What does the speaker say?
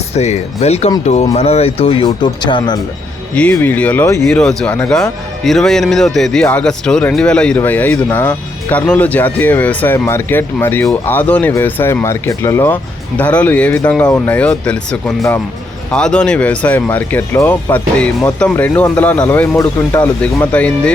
నమస్తే, welcome to మన రైతు యూట్యూబ్ ఛానల్. ఈ వీడియోలో ఈరోజు అనగా 28వ తేదీ ఆగస్టు 2025న కర్నూలు జాతీయ వ్యవసాయ మార్కెట్ మరియు ఆదోని వ్యవసాయ మార్కెట్లలో ధరలు ఏ విధంగా ఉన్నాయో తెలుసుకుందాం. ఆదోని వ్యవసాయ మార్కెట్లో పత్తి మొత్తం 243 క్వింటాలు దిగుమతయింది.